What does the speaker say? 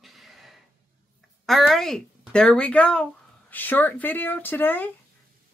All right, there we go. Short video today.